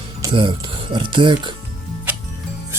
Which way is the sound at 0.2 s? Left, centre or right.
Centre.